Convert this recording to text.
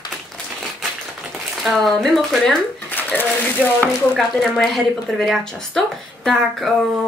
Mimochodem, kdo nekoukáte na moje Harry Potter videa často, tak